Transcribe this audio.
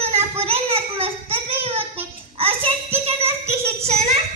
पुढे नतमस्तकही होत नाही. अशक्तीच्या दृष्टी शिक्षणात.